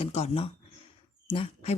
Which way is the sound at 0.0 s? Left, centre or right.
Left.